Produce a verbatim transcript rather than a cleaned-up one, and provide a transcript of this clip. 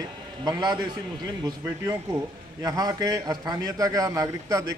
बांग्लादेशी मुस्लिम घुसपैठियों को यहाँ के स्थानीयता का नागरिकता।